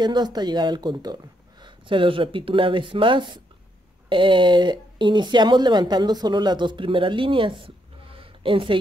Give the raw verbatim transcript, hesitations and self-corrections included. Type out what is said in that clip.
Hasta llegar al contorno. Se los repito una vez más. Eh, iniciamos levantando solo las dos primeras líneas. Enseguida